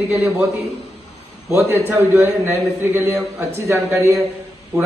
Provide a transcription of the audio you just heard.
के लिए बहुत ही अच्छा वीडियो है, नए मिस्त्री के लिए अच्छी जानकारी है।